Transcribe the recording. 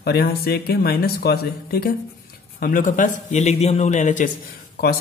और यहाँ sec A minus cos A, ठीक है। हम लोग के पास ये लिख दिया हम लोग ने LHS, cos।